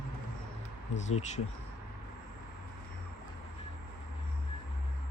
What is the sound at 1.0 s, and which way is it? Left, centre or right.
Speech, centre.